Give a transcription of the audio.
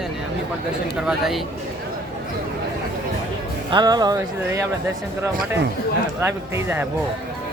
અને અમે પણ દર્શન કરવા જઈએ. હાલો હાલો, હવે સીધા જઈએ આપણે દર્શન કરવા માટે, ટ્રાફિક થઈ જાય બહુ.